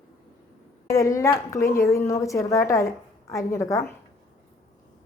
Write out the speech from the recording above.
ഇതെല്ലാം ക്ലീൻ ചെയ്ത് ഇനി നമുക്ക് ചെറുതായിട്ട് അരിഞ്ഞെടുക്കാം.